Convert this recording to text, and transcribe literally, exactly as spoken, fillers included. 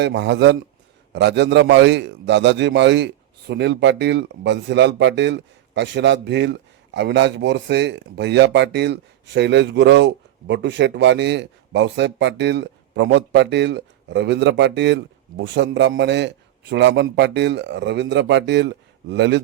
Mahajan, Rajendra Mali, Dadaji Mali, Sunil Patil, Bansilal Patil, Kashinath Bhil, Avinash Borse, Bhaiya Patil, Shailesh Gurav, Bhatushet Wani, Bhausaheb Patil, Pramod Patil, Ravindra Patil, Bhushan Brahmane, Chudaman Patil, Ravindra Patil, Lalit.